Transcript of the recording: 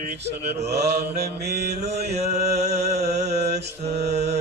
Să ne rugăm. Doamne, miluiește!